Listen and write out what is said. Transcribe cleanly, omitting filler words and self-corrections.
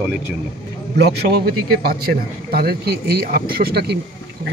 দলের জন্য। ব্লক সভাপতিকে পাচ্ছে না, তাদের কি এই আফসোসটা কি?